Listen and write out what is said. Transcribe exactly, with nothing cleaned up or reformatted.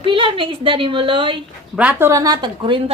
Pila ng isda ni Moloy? Brato ra na tag forty.